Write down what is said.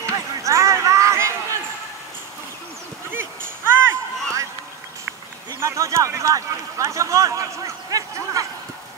मत हो जाओ।